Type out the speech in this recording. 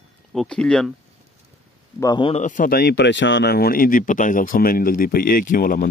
او کھلین۔ با ہݨ اساں تاں ایں پریشان ہیں، ہݨ ایندی پتہ نہیں سمجھ نہیں لڳدی پئی، اے کیوں ولا۔